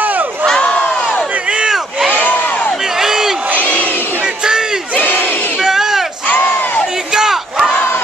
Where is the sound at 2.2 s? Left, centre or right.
Left.